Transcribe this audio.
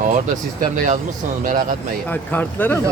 Orada sistemde yazmışsınız, merak etmeyin. Ha, kartlara mı?